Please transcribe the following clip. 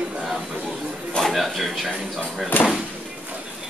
But we'll find out during training time, really.